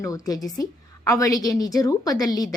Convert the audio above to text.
ತ್ಯಜಿಸಿ ಅವಳಿಗೆ ನಿಜರೂಪದಲ್ಲಿ.